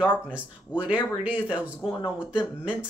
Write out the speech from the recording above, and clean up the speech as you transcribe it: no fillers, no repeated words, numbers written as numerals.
Darkness, whatever it is that was going on with them mentally.